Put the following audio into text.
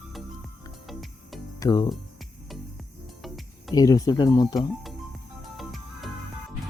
তো এই রিসোর্টের মতো।